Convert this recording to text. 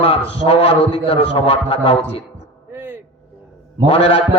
সবার অধিকারও সবার থাকা উচিত। মনে রাখবেন।